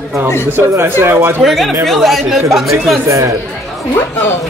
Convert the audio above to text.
The show that I say I watch, We're gonna feel that in about 2 months. Sad. What? Oh.